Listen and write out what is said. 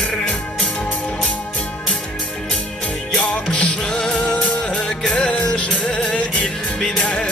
Яҡшы кеше ил биҙәр.